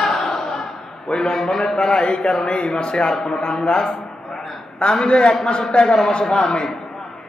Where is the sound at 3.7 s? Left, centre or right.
Centre.